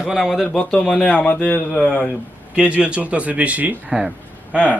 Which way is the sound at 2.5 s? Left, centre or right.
Centre.